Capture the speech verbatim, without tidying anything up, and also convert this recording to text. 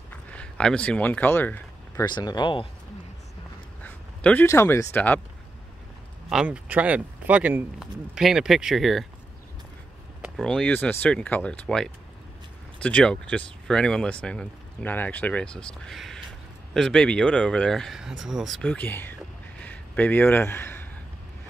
I haven't seen one color person at all. Don't you tell me to stop. I'm trying to fucking paint a picture here. We're only using a certain color. It's white. It's a joke, just for anyone listening. I'm not actually racist. There's a Baby Yoda over there. That's a little spooky. Baby Yoda.